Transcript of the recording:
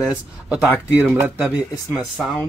قطعة كتير مرتبة اسمها Sound.